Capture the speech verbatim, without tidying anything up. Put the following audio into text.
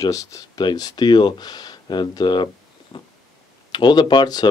Just plain steel, and uh, all the parts are.